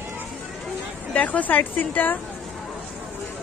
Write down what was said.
দেখো সাইট সিনটা।